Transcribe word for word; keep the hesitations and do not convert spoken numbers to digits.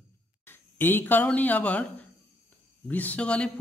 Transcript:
এই কারণেই আবার গ্রীষ্মকালে।